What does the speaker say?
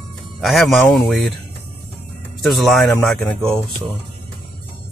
I have my own weed. If there's a line, I'm not gonna go, so.